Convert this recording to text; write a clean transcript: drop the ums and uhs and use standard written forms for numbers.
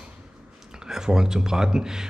Hervorragend zum Braten.